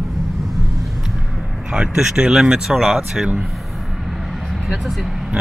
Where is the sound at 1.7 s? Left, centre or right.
Centre.